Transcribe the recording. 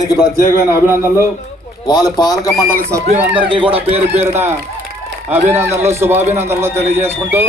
ప్రత్యేకమైన అభినందనలు. వాళ్ళ పాలక మండలి సభ్యులందరికీ కూడా పేరు పేరున అభినందనలు, శుభాభినందనలు తెలియజేసుకుంటూ.